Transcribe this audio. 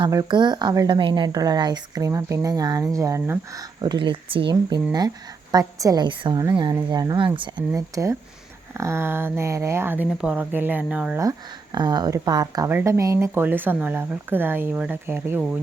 അവൾക്ക് അവളുടെ മെയിനായിട്ടുള്ളൊരു ഐസ്ക്രീമും പിന്നെ ഞാനും ചേട്ടനും ഒരു ലിച്ചിയും പിന്നെ പച്ച ലൈസുമാണ് ഞാനും ചേട്ടനും വാങ്ങിച്ചത്. എന്നിട്ട് നേരെ അതിന് പുറകിൽ തന്നെ ഉള്ള ഒരു പാർക്ക്. അവളുടെ മെയിൻ കൊലുസൊന്നുമല്ല, അവൾക്ക് ഇതാ ഇവിടെ കയറി.